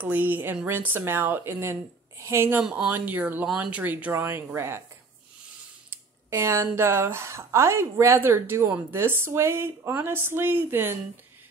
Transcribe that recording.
And rinse them out and then hang them on your laundry drying rack. And I rather do them this way, honestly, than